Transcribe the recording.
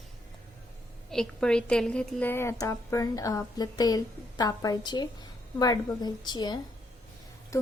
एक पळी तेल घेतलं आहे. आता आपण आपलं तेल तापायची वाट बघायची आहे.